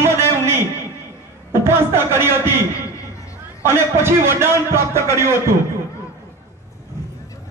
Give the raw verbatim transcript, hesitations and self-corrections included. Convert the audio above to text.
બ્રહ્મદેવની ઉપાસના કરી હતી અને પછી વરદાન પ્રાપ્ત કર્યું હતું.